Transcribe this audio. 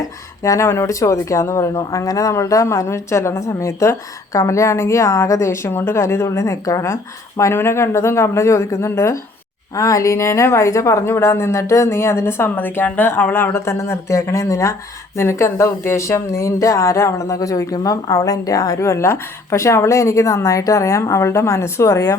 ഞാൻ അവനോട് ചോദിക്കാമെന്ന് പറയുന്നു. അങ്ങനെ നമ്മളുടെ മനു ചെല്ലണ സമയത്ത് കമലയാണെങ്കിൽ ആകെ ദേഷ്യം കൊണ്ട് കലി തുള്ളി നിൽക്കുകയാണ്. മനുവിനെ കണ്ടതും കമല ചോദിക്കുന്നുണ്ട്, ആ അലീനേനെ വൈജ പറഞ്ഞു വിടാൻ നിന്നിട്ട് നീ അതിന് സമ്മതിക്കാണ്ട് അവളെ അവിടെ തന്നെ നിർത്തിയേക്കണേ എന്തിനാ, നിനക്ക് എന്താ ഉദ്ദേശം, നിന്റെ ആരാ അവളെന്നൊക്കെ ചോദിക്കുമ്പം അവളെന്റെ ആരുമല്ല, പക്ഷെ അവളെ എനിക്ക് നന്നായിട്ട് അറിയാം, അവളുടെ മനസ്സും അറിയാം.